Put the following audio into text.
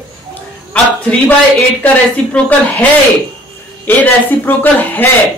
अब 3/8 का रेसिप्रोकल है, ये रेसिप्रोकल है।